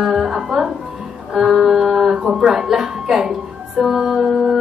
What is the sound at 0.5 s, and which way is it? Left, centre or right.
Music, centre.